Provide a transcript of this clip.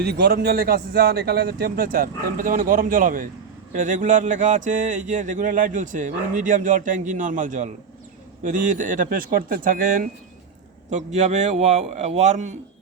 যদি গরম জলের কাছে যান, এখানে আছে টেম্পারেচার, টেম্পারেচার মানে গরম জল হবে। এটা রেগুলার লেখা আছে, এই যে রেগুলার লাইট জ্বলছে মানে মিডিয়াম জল, ট্যাঙ্কি নর্মাল জল। যদি এটা প্রেস করতে থাকেন তো কী হবে? ওয়ার্ম।